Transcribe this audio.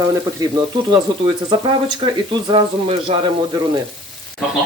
Не потрібно. Тут у нас готується заправочка, і тут зразу ми жаримо деруни.